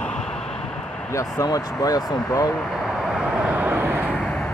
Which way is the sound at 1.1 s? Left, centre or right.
Left.